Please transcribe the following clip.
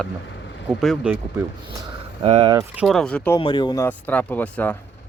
Ладно, купив, да й купив. Вчора в Житомирі у нас трапилося.